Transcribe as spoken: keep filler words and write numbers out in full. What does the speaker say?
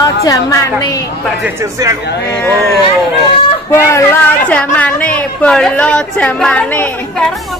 Jamane. Tak jejer sih aku. Oh. Bolo jamane, bolo jamane.